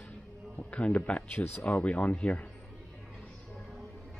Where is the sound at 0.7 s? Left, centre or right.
Left.